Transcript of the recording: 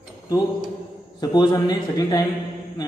तो सपोज हमने setting time.